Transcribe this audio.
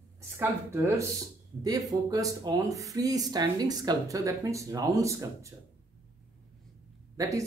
Sculptors, they focused on freestanding sculpture, that means round sculpture. That is